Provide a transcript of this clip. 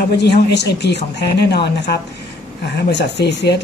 ว่ายี่ห้อ HIP ของแท้แน่นอนนะครับ บริษัท CCS